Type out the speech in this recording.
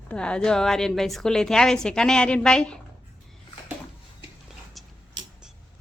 તો આ જો આર્યનભાઈ સ્કૂલેથી આવે છે. કને આર્યનભાઈ?